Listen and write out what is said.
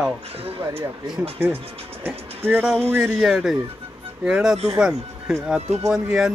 पेड़ा उगे रिया अठे। एड़ा तूफान, आ तूफान की।